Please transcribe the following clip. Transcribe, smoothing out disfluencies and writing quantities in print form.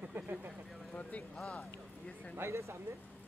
प्रतीक भाई ये भाई इधर सामने।